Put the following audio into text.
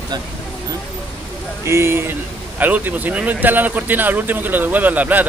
Y al último, si no lo instalan las cortinas, al último que lo devuelvan la plata.